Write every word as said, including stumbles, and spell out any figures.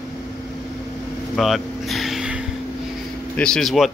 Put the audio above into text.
But this is what